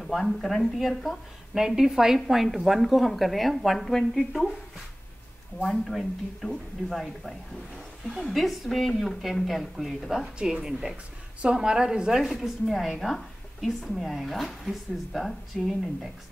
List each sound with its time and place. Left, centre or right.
0.0 s a woman's voice: centre
5.6 s a woman's voice: centre
10.4 s a woman's voice: centre